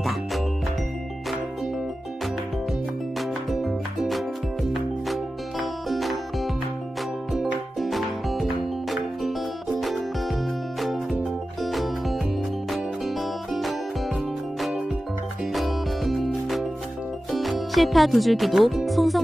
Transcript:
실파 두 줄기도 송송.